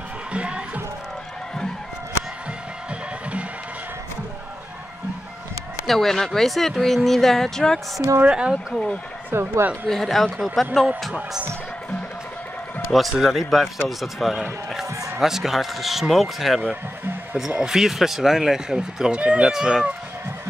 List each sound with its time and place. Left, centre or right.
0.3 s music: centre
5.9 s speech: centre
8.2 s speech: centre
9.3 s speech: right
9.8 s speech: centre
13.1 s speech: centre